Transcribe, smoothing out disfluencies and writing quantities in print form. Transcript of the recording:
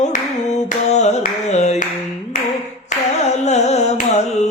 പറയുന്നു ചലമല്ല.